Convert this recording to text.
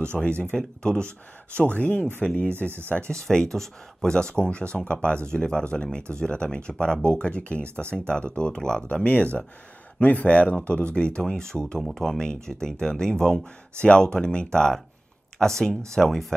Todos sorriem felizes e satisfeitos, pois as conchas são capazes de levar os alimentos diretamente para a boca de quem está sentado do outro lado da mesa. No inferno, todos gritam e insultam mutuamente, tentando em vão se autoalimentar. Assim, céu e inferno.